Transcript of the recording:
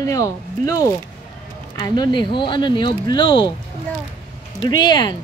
Niyo, blue. Ano niho? Ano niho? Blue. Blue. Green.